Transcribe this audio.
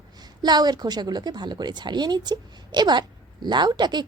লাউয়ের খোসাগুলোকে ভালো করে ছাড়িয়ে নিচ্ছি। এবার লাউটাকে